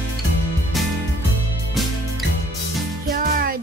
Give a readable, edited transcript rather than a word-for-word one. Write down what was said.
Here are our